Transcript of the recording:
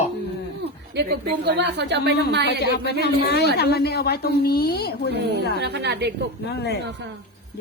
เด็กกกตูมก็ว่าเขาจะเอาไปทำไม เขาจะเอาไปทำไมทำไมไม่เอาไว้ตรงนี้พูดอย่างนี้ล่ะ ขนาดเด็กกก นั่นแหละ ค่ะ